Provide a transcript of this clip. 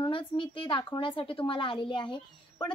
म्हणूनच मी ते दाखवण्यासाठी तुम्हाला आलेले आहे. पण.